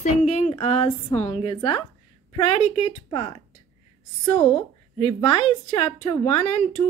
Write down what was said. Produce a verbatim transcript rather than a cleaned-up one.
Singing a song is a predicate part. So revise chapter one and two.